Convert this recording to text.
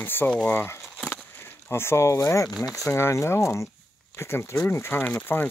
And so I saw that, and next thing I know, I'm picking through and trying to find